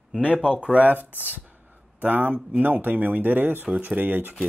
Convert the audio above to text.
Nepal Crafts, tá? Não tem meu endereço, eu tirei a etiqueta.